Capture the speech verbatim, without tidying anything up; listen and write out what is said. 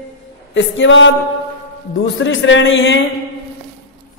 इसके बाद दूसरी श्रेणी है।